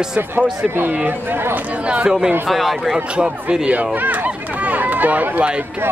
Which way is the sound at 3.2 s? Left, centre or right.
Centre.